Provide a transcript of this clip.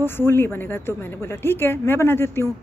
वो फूल नहीं बनेगा। तो मैंने बोला ठीक है मैं बना देती हूँ।